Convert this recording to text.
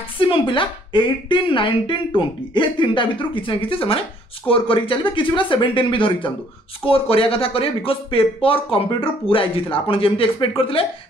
Maximum ପିଲା 18, 19, 20 ଏ ତିନିଟା ଭିତରୁ କିଛି ନା କିଛି ସେମାନେ ସ୍କୋର କରିକି ଚାଲିବେ। କିଛି ପିଲା 17 ବି ଧରିକି ଚାଲନ୍ତୁ, ସ୍କୋର କରିବା କଥା କରିବେ, because paper computer ପୁରା ଇଜି ଥିଲା। ଆପଣ ଯେମିତି ଏକ୍ସପେକ୍ଟ କରିଥିଲେ।